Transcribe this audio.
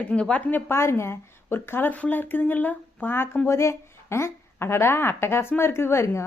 இருக்குங்க. பார்த்தீங்கன்னா பாருங்க, ஒரு கலர்ஃபுல்லாக இருக்குதுங்களா பார்க்கும்போதே. அடடா அட்டகாசமாக இருக்குது பாருங்க.